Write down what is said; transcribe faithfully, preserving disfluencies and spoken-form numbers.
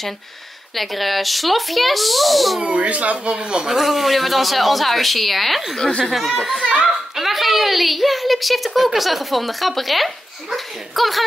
En lekkere slofjes. Oeh, hier slaapt papa en mama. Oeh, dit wordt ons, ons huisje hier, hè? En waar gaan jullie? Ja, Lux heeft de koelkast al gevonden. Grappig, hè? Kom, gaan we.